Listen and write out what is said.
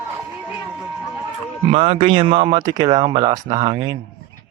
Mga ganyan mga kamatik, kailangan malakas na hangin.